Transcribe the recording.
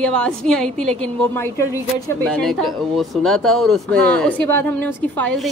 आवाज़ नहीं आई थी, लेकिन वो माइट्रल रिगर्ज का पेशेंट था, वो सुना था और उसमें हाँ, उसके बाद हमने उसकी फाइल।